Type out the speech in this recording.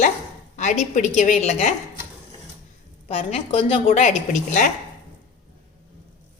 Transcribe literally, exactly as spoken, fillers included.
அடி பிடிக்கவே இல்லைங்க. பாருங்கள், கொஞ்சம் கூட அடி பிடிக்கல.